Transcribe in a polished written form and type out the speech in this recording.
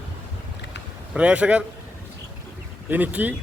പ്രേക്ഷകർ എനിക്ക്